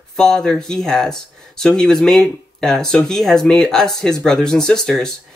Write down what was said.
Father he has. So he has made us his brothers and sisters.